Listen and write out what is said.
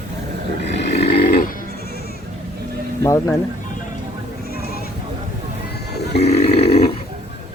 मारत नाही ना?